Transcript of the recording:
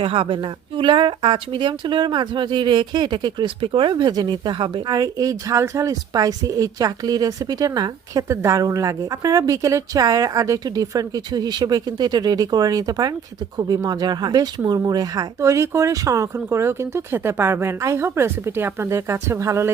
হবে না। চুলার আঁচ মিডিয়াম চুলার মাঝামাঝি রেখে এটাকে ক্রিস্পি করে ভেজে নিতে হবে। আর এই ঝাল ঝাল স্পাইসি এই চাকলি রেসিপিটা না খেতে দারুণ লাগে। আপনারা বিকেলের চায়ের আড্ডা একটু ডিফারেন্ট কিছু হিসেবে কিন্তু এটা রেডি করে নিতে পারেন, খেতে খুবই মজার হয়, বেশ মুড়মুড়ে হয়। তৈরি করে সংরক্ষণ করেও কিন্তু খেতে পারবেন। I hope রেসিপিটি আপনাদের কাছে ভালো।